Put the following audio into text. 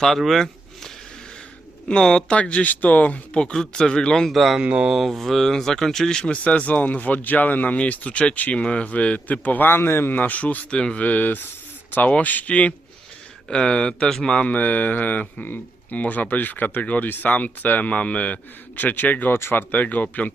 Tarły. No, tak gdzieś to pokrótce wygląda. No, zakończyliśmy sezon w oddziale na miejscu trzecim w typowanym, na szóstym w całości. Też mamy, można powiedzieć, w kategorii samce mamy trzeciego, czwartego, piątego.